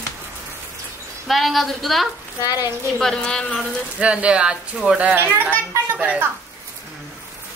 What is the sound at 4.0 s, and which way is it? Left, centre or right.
Speech, centre.